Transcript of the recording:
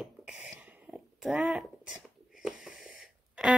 Like that.